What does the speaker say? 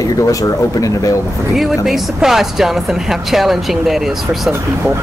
Your doors are open and available for people to come You would be in. surprised, Jonathan, how challenging that is for some people.